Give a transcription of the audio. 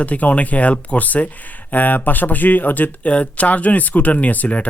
থেকে অনেকে হেল্প করছে। পাশাপাশি যে চারজন স্কুটার নিয়েছিল এটা।